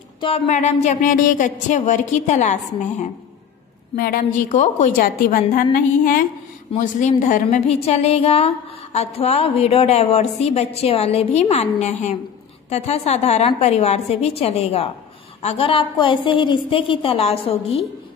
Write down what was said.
तो अब मैडम जी अपने लिए एक अच्छे वर की तलाश में हैं। मैडम जी को कोई जाति बंधन नहीं है, मुस्लिम धर्म भी चलेगा अथवा विडो डाइवोर्सी बच्चे वाले भी मान्य हैं तथा साधारण परिवार से भी चलेगा। अगर आपको ऐसे ही रिश्ते की तलाश होगी।